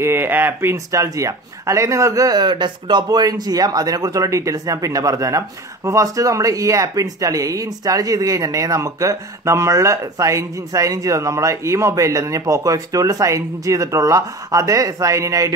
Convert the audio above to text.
App install ചെയ്യാം. അല്ലെങ്കിൽ നിങ്ങൾക്ക് ഡെസ്ക്ടോപ്പ് വഴിയും ചെയ്യാം. അതിനെക്കുറിച്ചുള്ള ഡീറ്റെയിൽസ് ഞാൻ പിന്നെ പറഞ്ഞുതരാം. അപ്പോൾ ഫസ്റ്റ് നമ്മൾ ഈ ആപ്പ് ഇൻസ്റ്റാൾ ചെയ്യുക. ഈ ഇൻസ്റ്റാൾ ചെയ്ത് കഴിഞ്ഞിട്ടുണ്ടെങ്കിൽ നമുക്ക് നമ്മൾ സൈൻ ഇൻ ചെയ്ത നമ്മളെ ഈ മൊബൈലിൽ നിന്ന് പോക്കോ X2-ൽ സൈൻ ഇൻ ചെയ്തിട്ടുള്ള അതേ sign in ID.